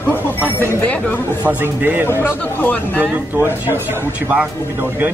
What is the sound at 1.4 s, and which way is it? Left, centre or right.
Speech, right.